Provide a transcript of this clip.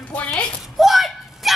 0.8. What?